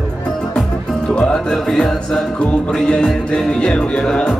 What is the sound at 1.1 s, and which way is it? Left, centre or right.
Music, left.